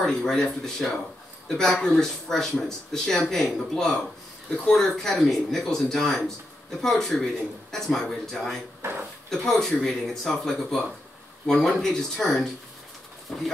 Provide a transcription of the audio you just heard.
Party right after the show. The backroomers' freshments, the champagne, the blow, the quarter of ketamine, nickels and dimes, the poetry reading, that's my way to die. The poetry reading itself like a book. When one page is turned, the